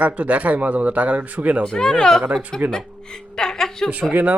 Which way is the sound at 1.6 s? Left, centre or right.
Centre.